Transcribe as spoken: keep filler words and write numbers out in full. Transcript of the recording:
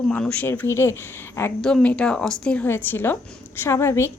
মানুষের ভিড়ে একদম মেয়েটা অস্থির হয়েছিল, স্বাভাবিক।